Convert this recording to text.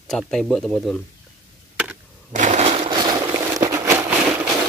Cat tembok teman-teman.